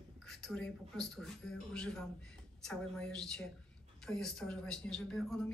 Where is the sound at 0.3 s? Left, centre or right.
Centre.